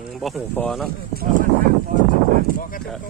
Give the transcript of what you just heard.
บ่หูพอเนาะ ก็